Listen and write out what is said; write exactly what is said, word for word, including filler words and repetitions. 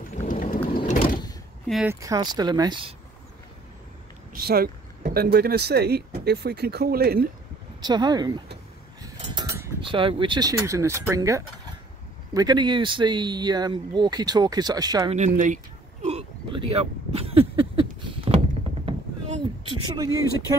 Yeah, car's still a mess. So, and we're gonna see if we can call in to home. So we're just using the Springer. We're gonna use the um, walkie-talkies that are shown in the... Oh, bloody hell. Oh, trying to use a camera.